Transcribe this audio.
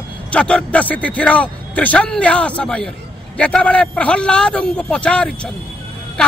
ଚତୁର୍ଦ୍ଦଶୀ ତିଥିର ତ୍ରିସନ୍ଧ୍ୟା ସମୟରେ ଯେତେବେଳେ ପ୍ରହ୍ଲାଦଙ୍କୁ ପଚାରିଛନ୍ତି।